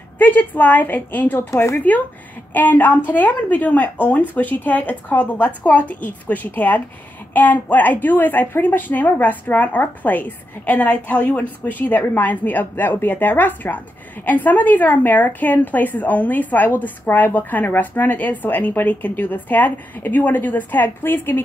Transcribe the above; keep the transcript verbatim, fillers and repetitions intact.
Fidgets Live and Angel Toy Review. And um, today I'm going to be doing my own squishy tag. It's called the Let's Go Out to Eat Squishy Tag. And what I do is I pretty much name a restaurant or a place, and then I tell you in squishy that reminds me of that would be at that restaurant. And some of these are American places only, so I will describe what kind of restaurant it is so anybody can do this tag. If you want to do this tag, please give me